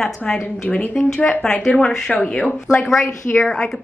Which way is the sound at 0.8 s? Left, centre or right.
Left.